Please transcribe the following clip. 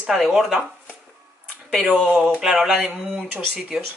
Está de gorda, pero claro, habla de muchos sitios.